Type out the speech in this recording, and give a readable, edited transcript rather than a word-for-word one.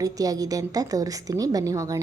ರೀತಿಯಾಗಿದೆ ಅಂತ ತೋರಿಸ್ತೀನಿ, ಬನ್ನಿ ಹೋಗೋಣ.